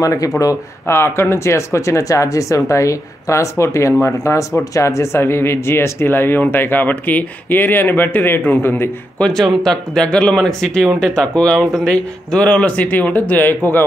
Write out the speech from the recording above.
మనకి ఇప్పుడు అక్కడ నుంచి వేసుకొచ్చిన ఛార్జెస్ ఉంటాయి, ట్రాన్స్పోర్ట్ అనమాట. ట్రాన్స్పోర్ట్ ఛార్జెస్ అవి ఇవి జిఎస్టీలు అవి ఉంటాయి కాబట్టి ఏరియాని బట్టి రేటు ఉంటుంది. కొంచెం తక్కువ దగ్గరలో మనకి సిటీ ఉంటే తక్కువగా ఉంటుంది, దూరంలో సిటీ ఉంటే ఎక్కువగా.